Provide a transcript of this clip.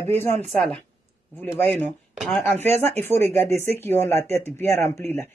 Besoin de ça là. Vous le voyez, non? En faisant, il faut regarder ceux qui ont la tête bien remplie là.